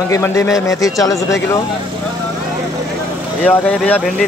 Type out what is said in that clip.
की मंडी में मेथी 40 रुपये किलो। ये आ गई भैया भिंडी।